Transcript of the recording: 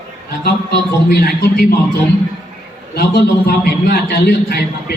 แล้วก็คงมีหลายคนที่เหมาะสม เราก็ลงความเห็นว่าจะเลือกใครมาเป็น